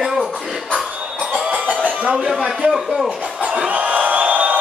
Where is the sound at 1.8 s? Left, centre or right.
Right.